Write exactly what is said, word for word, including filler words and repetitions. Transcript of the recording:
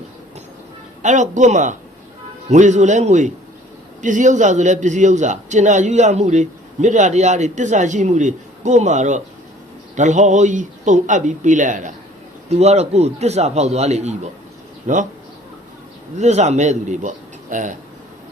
အဲ့တော့ကို့မှာငွေဆိုလဲငွေပစ္စည်းဥစ္စာဆိုလဲပစ္စည်းဥစ္စာကြင်နာယုယမှုတွေမေတ္တာတရားတွေသစ္စာရှိမှုတွေကို့မှာတော့ဒလဟောကြီးပုံအပ်ပြီးပေးလိုက်ရတာ။ သူကတော့ကိုယ့်ကိုသစ္စာဖောက်သွားလေဤပေါ့နော်သစ္စာမဲ့သူတွေပေါ့အဲ။